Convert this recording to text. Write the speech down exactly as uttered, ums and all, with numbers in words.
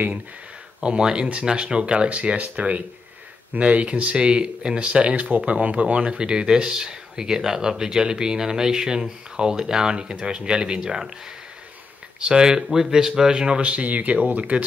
On my international Galaxy S three. And there you can see in the settings four point one point one, if we do this, we get that lovely jelly bean animation. Hold it down, you can throw some jelly beans around. So with this version, obviously you get all the good